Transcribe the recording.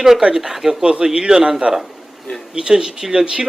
7월까지 다 겪어서 1년 한 사람, 예. 2017년